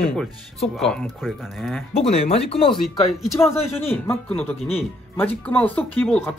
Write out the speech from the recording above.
これそっか。もうこれがね。僕ね、マジックマウス一回、一番最初に Mac の時にマジックマウスとキーボード買っ